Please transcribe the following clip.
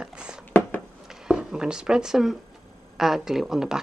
I'm going to spread some glue on the back.